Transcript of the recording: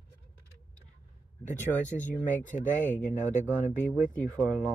The choices you make today, you know, they're going to be with you for a long